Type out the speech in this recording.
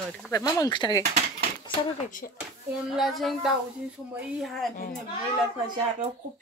मा मा ओंख्रि थागै खिथादो एसे। अनलाजों दाउजों संबाय, ओमफ्राय बयलार भाजा, बेयाव।